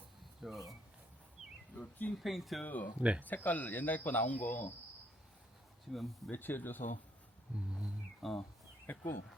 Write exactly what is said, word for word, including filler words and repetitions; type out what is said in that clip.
저, 요 틴 페인트 네. 색깔 옛날 거 나온 거 지금 매치해줘서 음. 어 했고.